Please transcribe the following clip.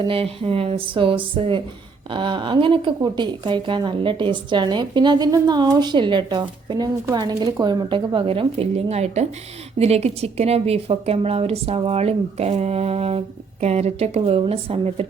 പിന്നെ സോസ് അങ്ങനെയൊക്കെ കൂട്ടി കഴിക്കാൻ നല്ല ടേസ്റ്റാണ്. പിന്നെ അതിനൊന്നും ആവശ്യമില്ല കേട്ടോ. പിന്നെ നിങ്ങൾക്ക് വേണമെങ്കിൽ കോഴിമുട്ടയ്ക്ക് പകരം ഫില്ലിംഗ് ആയിട്ട് ഇതിലേക്ക് ചിക്കനോ ബീഫൊക്കെ നമ്മൾ ആ ഒരു സവാളയും ക്യാരറ്റൊക്കെ വേവുന്ന സമയത്ത്.